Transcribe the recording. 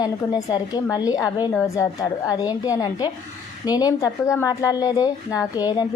అనుకునేసరికి మళ్ళీ అభయ్ నోరు జారుతాడు. అదేంటి అని అంటే, నేనేం తప్పుగా మాట్లాడలేదే, నాకు.